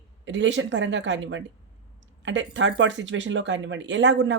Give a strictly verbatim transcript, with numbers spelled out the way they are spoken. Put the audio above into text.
Relation పరంగా కానివ్వండి, అంటే థర్డ్ పార్టీ సిచ్యువేషన్లో కానివ్వండి, ఎలాగున్నా.